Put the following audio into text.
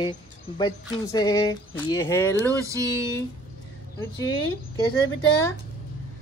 बच्चू से। ये है लूसी। लूसी कैसे बेटा?